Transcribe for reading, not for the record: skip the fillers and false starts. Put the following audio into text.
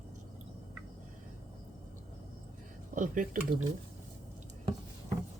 অল্প একটু দেবো।